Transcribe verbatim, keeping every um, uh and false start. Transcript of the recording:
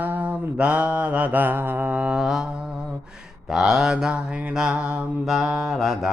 Da da da da da da da da.